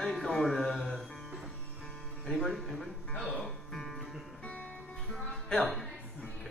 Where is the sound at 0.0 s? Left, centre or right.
Centre.